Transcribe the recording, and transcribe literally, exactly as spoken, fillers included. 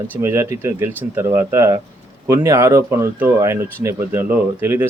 మంచి మెజార్టీతో గెలిచిన తర్వాత కొన్ని ఆరోపణలతో ఆయన వచ్చిన నేపథ్యంలో తెలుగుదేశం.